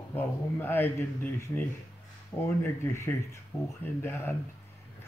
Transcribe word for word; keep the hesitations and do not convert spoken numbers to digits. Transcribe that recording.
Warum eigentlich nicht? Ohne Geschichtsbuch in der Hand.